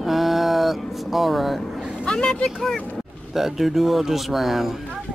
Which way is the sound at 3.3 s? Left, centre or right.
Centre.